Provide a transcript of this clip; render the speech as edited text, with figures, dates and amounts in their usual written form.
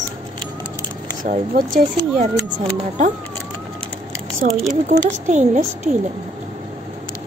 So ఇవి వచ్చేసి ear rings అనమాట. సో ఇవి కూడా స్టెయిన్లెస్ స్టీల్.